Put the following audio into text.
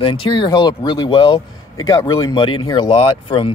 The interior held up really well. It got really muddy in here a lot from